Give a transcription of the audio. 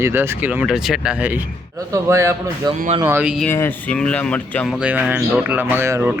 એ 10 kilometre છેટા હે. ચાલો તો ભાઈ, આપણું જમવાનું આવી ગયું છે. શિમલા મરચાં મગાવ્યા છે, રોટલા મગાવ્યા. રોટલા.